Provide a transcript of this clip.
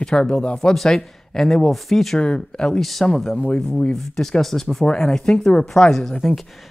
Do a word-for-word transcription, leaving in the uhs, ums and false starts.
Guitar Build Off website, and they will feature at least some of them. We've, we've discussed this before, and I think there were prizes. I think